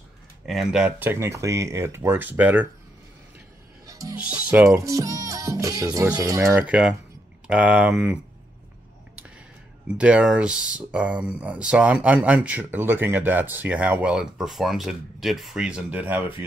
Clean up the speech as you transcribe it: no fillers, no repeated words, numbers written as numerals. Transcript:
and that technically it works better. So this is Voice of America. So I'm looking at that, see how well it performs. It did freeze and did have a few